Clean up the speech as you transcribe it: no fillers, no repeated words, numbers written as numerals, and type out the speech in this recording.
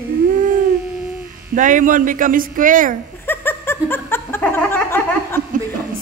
Diamond become square. Become.